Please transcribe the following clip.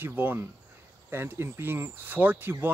And in being 41